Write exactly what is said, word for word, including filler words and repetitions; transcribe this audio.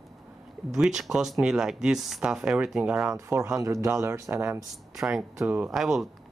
which cost me like this stuff, everything around four hundred dollars, and I'm trying to, I will